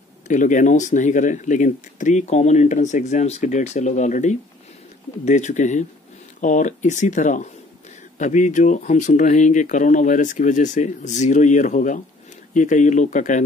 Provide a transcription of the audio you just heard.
ये लोग अनाउंस नहीं करें, लेकिन 3 common entrance exams के डेट्स ये लोग ऑलरेडी दे चुके हैं। और इसी तरह अभी जो हम सुन रहे हैं कि कोरोना वायरस की वजह से 0 ईयर होगा, ये कई लोग का कहना।